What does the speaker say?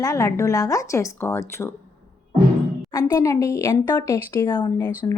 ఇలా లడ్డూలాగా చేసుకోవచ్చు. అంతేనండి, ఎంతో టేస్టీగా ఉండే.